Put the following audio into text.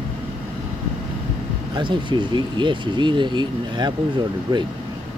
I think she's either eating the apples or the grapes.